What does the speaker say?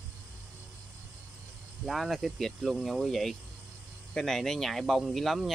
Lá nó khít kịch luôn nha quý vị. Cái này nó nhại bông dữ lắm nha.